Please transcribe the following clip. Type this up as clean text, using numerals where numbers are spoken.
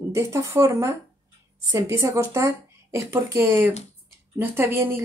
De esta forma se empieza a cortar, es porque no está bien.